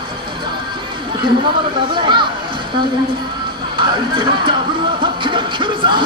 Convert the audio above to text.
このままだと危ない。当然です。相手のダブルアタックが来るぞ。